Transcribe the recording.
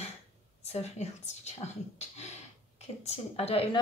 It's a real challenge. Continue. I don't even know.